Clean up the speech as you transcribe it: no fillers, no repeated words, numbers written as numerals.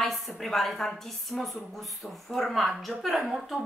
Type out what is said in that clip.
Mais prevale tantissimo sul gusto formaggio, però è molto